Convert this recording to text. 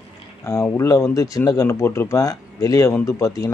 உள்ளே வந்து சின்ன கன்று போட்டிருப்பேன், வெளியே வந்து பார்த்திங்கன்னா.